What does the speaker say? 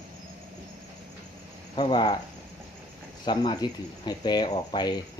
คำว่าสัมมาทิฏฐิให้แปลออกไป